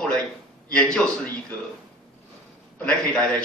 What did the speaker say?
后来研究是一个本来可以来来。